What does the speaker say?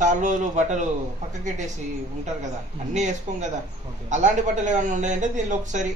చాలా రోజులు బట్టలు పక్కకెట్టేసి ఉంటారు కదా, అన్నీ వేసుకోం కదా, అలాంటి బట్టలు ఏమైనా ఉన్నాయంటే దీనిలో ఒకసారి.